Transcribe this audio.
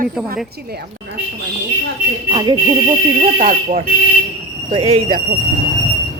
তোমাদের আগে ঘুরবো ফিরবো তারপর। তো এই দেখো।